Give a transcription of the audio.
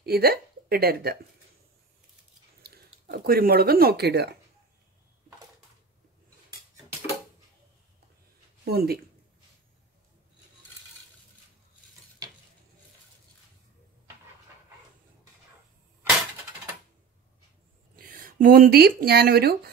ഇത് ഇടരുത്. കുരുമുളക് നോക്കിയിടുക. ബൂന്തി ഞാനൊരു